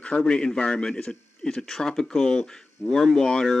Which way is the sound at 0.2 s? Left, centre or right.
Centre.